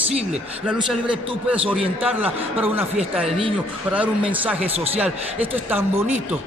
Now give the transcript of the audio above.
La lucha libre tú puedes orientarla para una fiesta de niños, para dar un mensaje social. Esto es tan bonito.